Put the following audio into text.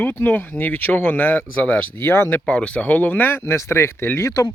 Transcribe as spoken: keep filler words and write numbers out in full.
Ні від чого не залежить. Я не паруся. Головне — не стригти літом.